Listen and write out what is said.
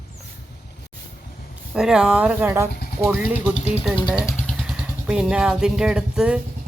ഒരു 6 കട കൊള്ളി കുത്തിയിട്ടുണ്ട്. പിന്നെ അതിന്റെ അടുത്ത്.